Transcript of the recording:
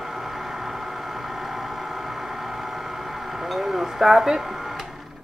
Okay, we're going to stop it.